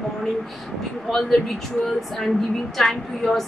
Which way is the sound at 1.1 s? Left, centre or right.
Centre.